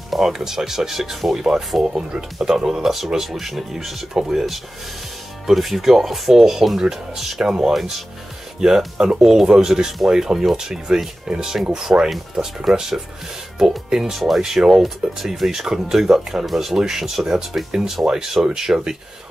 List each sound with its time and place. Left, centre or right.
0.1 s speech: centre
13.6 s speech: centre